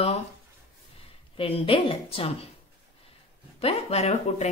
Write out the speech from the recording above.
2 லட்சம். இப்போ வரவை கூட்டுறேன்.